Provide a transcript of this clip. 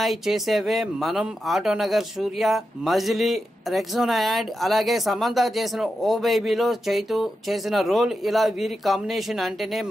చేసేవే, మనం, ఆటోనగర్ సూర్య, మజిలీ, Rexona add, అలాగే సమంత చేసిన ఓ బేబీలో చైతు చేసిన రోల్, ఇలా వీరి కాంబినేషన్ అంటేనే.